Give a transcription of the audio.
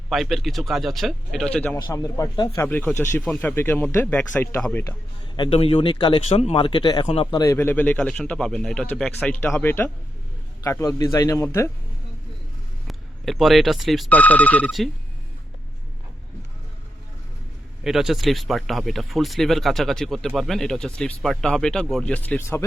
পাইপের কিছু কাজ আছে। এটা হচ্ছে জামার সামনের পার্টটা, ফ্যাব্রিক হচ্ছে শিফন ফ্যাব্রিকের মধ্যে, ব্যাক সাইডটা হবে এটা। একদম ইউনিক কালেকশন, মার্কেটে এখন আপনারা এভেলেবেল এই কালেকশনটা পাবেন না। এটা হচ্ছে ব্যাক সাইডটা হবে এটা কাটওয়ার্ক ডিজাইনের মধ্যে। এরপরে এটা স্লিভস পার্টটা দেখিয়ে দিচ্ছি। এটা হচ্ছে স্লিভস পার্টটা হবে, এটা ফুল স্লিভের কাছাকাছি করতে পারবেন। এটা হচ্ছে স্লিভস পার্টটা হবে, এটা গর্জিয়াস স্লিভস হবে।